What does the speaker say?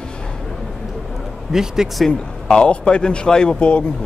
Wichtig sind auch bei den Schreiberbogen